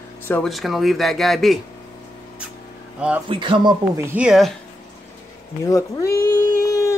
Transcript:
So we're just going to leave that guy be. If we come up over here and you look really